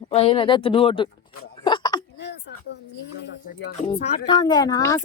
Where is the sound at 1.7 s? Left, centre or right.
Centre.